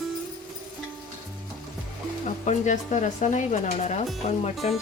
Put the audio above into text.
आपण जास्त रस्सा नाही बनवणार आहोत, पण मटण.